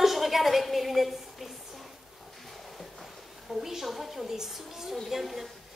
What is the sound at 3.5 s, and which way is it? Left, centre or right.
Speech, centre.